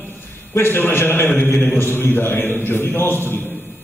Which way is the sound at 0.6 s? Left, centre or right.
Left.